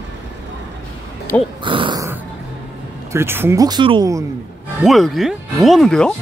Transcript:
어? 되게 중국스러운. 뭐야 여기? 뭐 하는 데야?